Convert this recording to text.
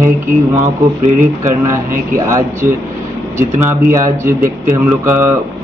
है कि युवाओं को प्रेरित करना है कि आज जितना भी आज देखते हम लोग का।